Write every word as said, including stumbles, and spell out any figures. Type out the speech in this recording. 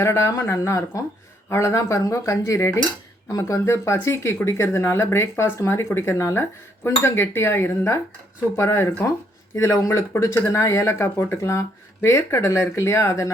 திரடாமல் நல்லா இருக்கும். அவ்வளோதான் பாருங்க, கஞ்சி ரெடி. நமக்கு வந்து பசிக்கு குடிக்கிறதுனால, பிரேக்ஃபாஸ்ட் மாதிரி குடிக்கிறதுனால கொஞ்சம் கெட்டியாக இருந்தால் சூப்பராக இருக்கும். இதில் உங்களுக்கு பிடிச்சதுன்னா ஏலக்காய் போட்டுக்கலாம். வேர்க்கடலை இருக்கு இல்லையா, அதை.